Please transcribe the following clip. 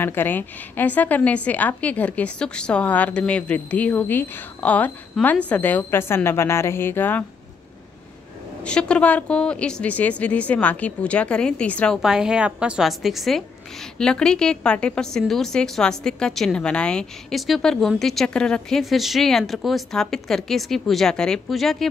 करें। ऐसा करने से आपके घर के सुख सौहार्द में वृद्धि होगी और मन सदैव प्रसन्न बना रहेगा। शुक्रवार को इस विशेष विधि से माँ की पूजा करें। तीसरा उपाय है आपका स्वास्तिक से। लकड़ी के एक पाटे पर सिंदूर से एक स्वास्तिक का चिन्ह बनाएं। इसके ऊपर गोमती चक्र रखें। फिर श्री यंत्र को स्थापित करके इसकी पूजा करें। पूजा के